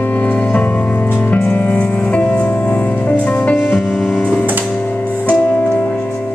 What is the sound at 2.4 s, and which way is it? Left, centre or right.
Music, left.